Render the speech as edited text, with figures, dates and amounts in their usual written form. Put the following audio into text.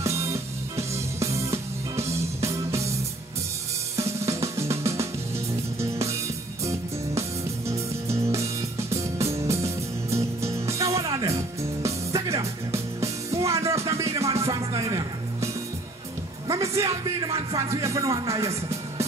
Now hold on there. Take it down. Who want to know if the Beenie Man fans now in here? Let me see all Beenie Man fans here for no one now, yes sir.